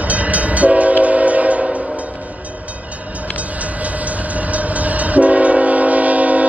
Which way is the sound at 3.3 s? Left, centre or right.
Right.